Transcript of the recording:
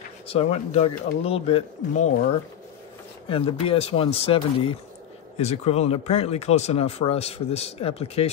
So I went and dug a little bit more, and the BS170 is equivalent, apparently close enough for us for this application.